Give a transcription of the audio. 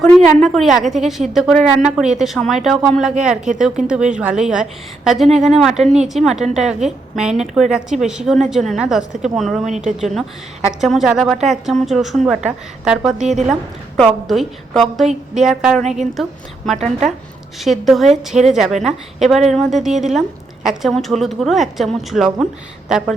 যখনই রান্না করি আগে থেকে সিদ্ধ করে রান্না করি, এতে সময়টাও কম লাগে আর খেতেও কিন্তু বেশ ভালোই হয়। তার জন্য এখানে মাটন নিয়েছি। মাটনটা আগে ম্যারিনেট করে রাখছি, বেশিক্ষণের জন্য না, 10 থেকে 15 মিনিটের জন্য। 1 চামচ আদা বাটা, 1 চামচ রসুন বাটা, তারপর দিয়ে দিলাম টক দই। টক দই দেওয়ার কারণে কিন্তু মাটনটা সেদ্ধ হয়ে ছেড়ে যাবে না। এবার এর মধ্যে দিয়ে দিলাম 1 চামচ হলুদ গুঁড়ো, 1 চামচ লবণ, তারপর।